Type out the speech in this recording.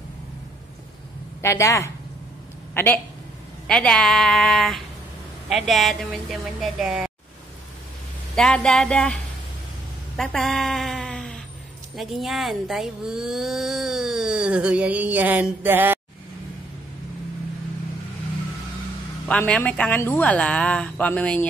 Dadah. Adek. Dadah. Dadah teman-teman, dadah. Dadah, dadah. Bye-bye. Lagi nyantai, Bu. Lagi nyantai. Pameme kangen dua lah, pamemenya.